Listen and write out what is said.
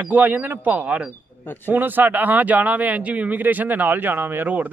اگوں آ جاندے نیں پہاڑ۔ اچھا۔ ہن ساڈا، ہاں، جانا وے انج امیگریشن دے نال جانا وے روڈ۔